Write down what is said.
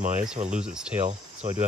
Demise or lose its tail. So I do